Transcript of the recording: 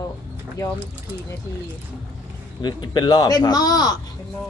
ย้อมกี่นาที หรือกินเป็นรอบ เป็น ครับ หม้อ เป็นหม้อ